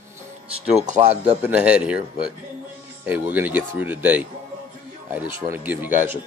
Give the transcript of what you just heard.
Still clogged up in the head here, but hey, we're going to get through the day. I just want to give you guys a